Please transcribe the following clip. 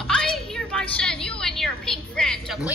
I hereby send you and your pink friend to play.